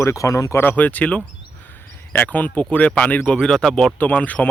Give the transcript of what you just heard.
করে খনন করা হয়েছিল। এখন পুকুরে পানির গভীরতা বর্তমান সময়।